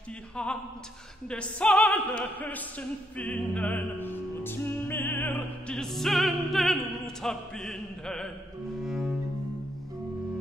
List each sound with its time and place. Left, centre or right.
0.4 s music: centre
8.8 s cello: centre